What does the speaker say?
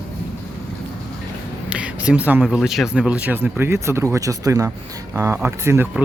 Всім саме величезний величезний привіт. Це друга частина акційних продуктів.